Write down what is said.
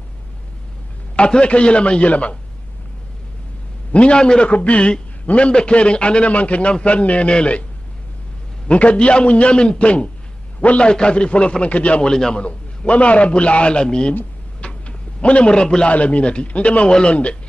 Ate le ka yelemaŋ yelemaŋ. Niŋ ŋa a miira ko bii, meŋ be keriŋ a nene maŋ ke, ŋa n faŋ neenee le. N ka diyaamu ɲaamiŋ teŋ. Wallahi, kaafiri foloo fanaŋ ka diyaamu wo le ɲaama nuŋ. Wa ma rabbul alamin. Muŋ ne mu rabbul alamina ti? Nte maŋ wo loŋ de.